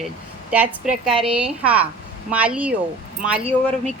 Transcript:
त्याचप्रकारे हा मालिओ, मालिओवर मी.